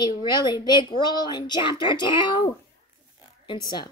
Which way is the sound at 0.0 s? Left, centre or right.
Centre.